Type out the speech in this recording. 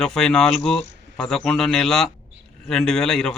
24 11వ నెల 2020.